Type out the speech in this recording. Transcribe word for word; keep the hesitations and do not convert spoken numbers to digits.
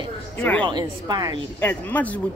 So Right. we're gonna inspire you. As much as we